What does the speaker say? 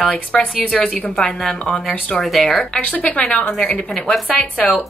AliExpress users, you can find them on their store there. I actually picked mine out on their independent website, so